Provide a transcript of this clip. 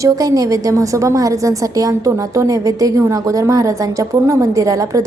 जो काही नैवेद्य म्हसोबा महाराजांसाठी आणतो ना, तो नैवेद्य घेऊन अगोदर महाराजांच्या पूर्ण मंदिराला.